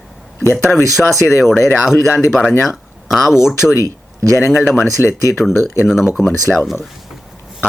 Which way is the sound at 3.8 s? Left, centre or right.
Right.